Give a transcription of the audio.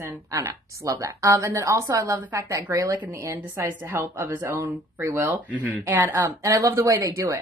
I don't know, just love that. And then also I love the fact that Greylick in the end decides to help of his own free will. Mm-hmm. And I love the way they do it.